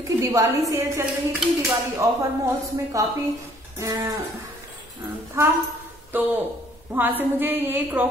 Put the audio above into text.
क्योंकि दिवाली सेल चल रही थी, दिवाली ऑफर मॉल्स में काफी था, तो वहां से मुझे ये।